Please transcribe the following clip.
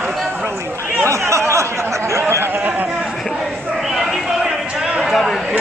Rowing.